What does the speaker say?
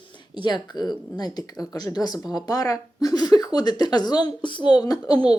Як, знаєте, кажуть, два сапога пара, ви ходите разом, условно, умовно.